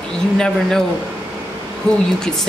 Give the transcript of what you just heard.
You never know who you could save.